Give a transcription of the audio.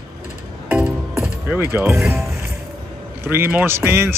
Here we go. 3 more spins.